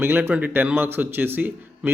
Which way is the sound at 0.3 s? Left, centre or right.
Right.